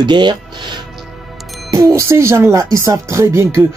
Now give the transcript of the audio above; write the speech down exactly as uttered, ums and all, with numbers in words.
Guerre. Pour ces gens-là, ils savent très bien que.